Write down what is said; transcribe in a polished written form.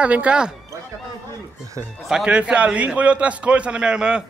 Vem cá. Tá querendo enfiar a língua e outras coisas na minha irmã.